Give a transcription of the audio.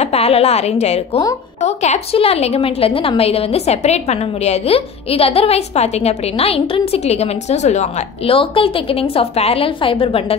பேரலாக அரேஞ்ச் ஆயிருக்கும். So capsular லிகமெண்ட்லேருந்து நம்ம இதை வந்து செப்பரேட் பண்ண முடியாது. இது அதர்வைஸ் பார்த்தீங்க அப்படின்னா இன்ட்ரின்சிக் லிகமெண்ட்ஸ்னு சொல்லுவாங்க. Local thickenings of parallel fibre bundles.